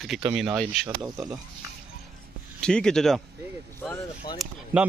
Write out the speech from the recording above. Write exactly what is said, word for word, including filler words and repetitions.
की कमी ना आए इंशाअल्लाह ताला। ठीक है चाचा। ना।